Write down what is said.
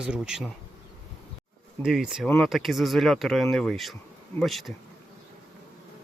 Зручно. Дивіться, вона так із ізолятора і не вийшла. Бачите?